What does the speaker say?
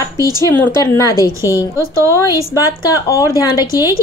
पीछे मुड़कर ना देखें। दोस्तों, इस बात का और ध्यान रखिए कि